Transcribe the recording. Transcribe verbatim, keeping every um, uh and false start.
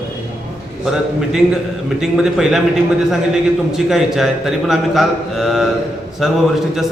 परत मिटिंग मिटिंगमध्ये पहिल्या मिटिंगमध्ये सांगितले की तुमची काय इच्छा आहे, तरी पण आम्ही काल अ, सर्व वरिष्ठांच्या.